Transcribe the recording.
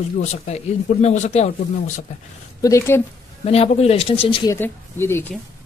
कुछ भी हो सकता है, इनपुट में हो सकता है, आउटपुट में हो सकता है। तो देखिए मैंने यहाँ पर कुछ रेजिस्टेंस चेंज किए थे, ये देखिए।